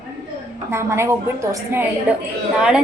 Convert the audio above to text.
ನಾ ಮನೆಗೆ ಹೋಗ್ಬಿಟ್ಟು ತೋರಿಸ್ತೀನಿ. ಆ್ಯಂಡ್ ನಾಳೆ.